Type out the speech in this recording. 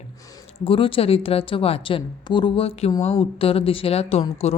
गुरुचरित्राचं वाचन पूर्व किंवा उत्तर दिशेला तोंड करून.